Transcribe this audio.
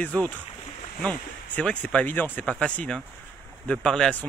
Les autres. Non, c'est vrai que c'est pas évident, c'est pas facile, hein, de parler à son